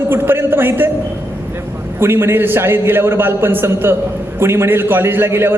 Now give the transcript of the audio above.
कुठपर्यंत माहित आहे? कुणी म्हणेल शाळेत गेल्यावर बालपण संपतं, कुणी म्हणेल कॉलेजला गेल्यावर.